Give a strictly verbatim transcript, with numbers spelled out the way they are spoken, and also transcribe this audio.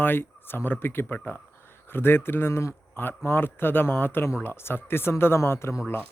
സമർപ്പിക്കപ്പെട്ട, ഹൃദയത്തിൽ നിന്നും ആത്മാർത്ഥത മാത്രമുള്ള, സത്യസന്ധത മാത്രമുള്ള.